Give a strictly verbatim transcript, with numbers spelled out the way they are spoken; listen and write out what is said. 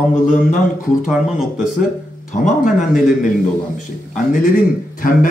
Bağımlılığından kurtarma noktası tamamen annelerin elinde olan bir şey. Annelerin tembel